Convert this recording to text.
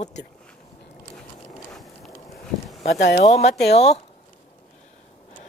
ってる。またよ、待てよ。